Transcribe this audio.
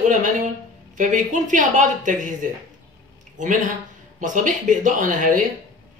الأولى manual فبيكون فيها بعض التجهيزات، ومنها مصابيح بإضاءة نهارية.